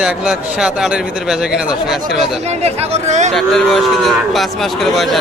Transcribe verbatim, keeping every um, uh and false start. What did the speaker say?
এক লাখ সাত আটের ভিতরে বেচা কিনা দর্শক আজকের বাজারে। চারটার বয়স কিন্তু পাঁচ মাস করে বয়স।